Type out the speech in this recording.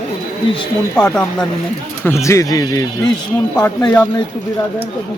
20 মন পাট আমদানি নেই। জি জি জি জি 20 মন পাট নেই, আপনি একটু বিরা দেন তো।